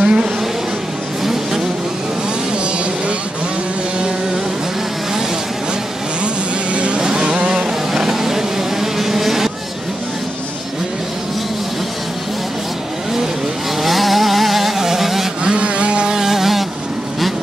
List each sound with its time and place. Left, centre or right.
0.0 s a sound: right
1.2 s vehicle: centre
6.2 s vehicle: right
7.0 s vehicle: right
7.9 s vehicle: centre
13.8 s vehicle: centre
15.4 s vehicle: right
16.2 s vehicle: centre